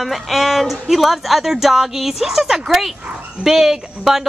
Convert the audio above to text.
And he loves other doggies. He's just a great big bundle.